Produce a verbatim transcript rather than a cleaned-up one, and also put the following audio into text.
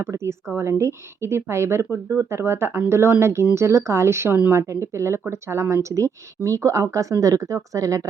తీసుకోవాలండి. ఇది fibre food, తర్వాత అందులో ఉన్న గింజలు కాలుష్యం అనమాట అండి. పిల్లలకు కూడా చాలా మంచిది. మీకు అవకాశం దొరికితే ఒకసారి ఇలా.